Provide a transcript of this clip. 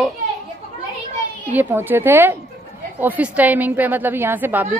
ये पहुंचे थे ऑफिस टाइमिंग पे, मतलब यहाँ से भाभी।